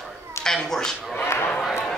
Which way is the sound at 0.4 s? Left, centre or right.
Centre.